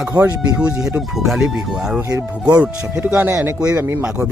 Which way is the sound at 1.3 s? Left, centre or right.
Centre.